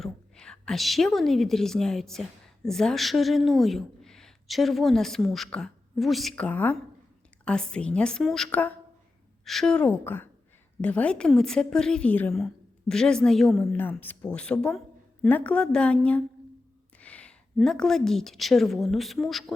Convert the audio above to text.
А ще вони відрізняються за шириною. Червона смужка вузька, а синя смужка широка. Давайте ми це перевіримо вже знайомим нам способом накладання. Накладіть червону смужку.